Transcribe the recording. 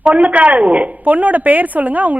பொண்ணுக்காகங்க. பொண்ணோட பெயர் சொல்லுங்க. அவங்க.